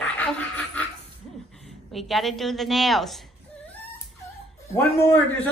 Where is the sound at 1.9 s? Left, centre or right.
Centre.